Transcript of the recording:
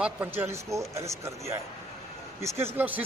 7:45 को अरेस्ट कर दिया है। इसके खिलाफ।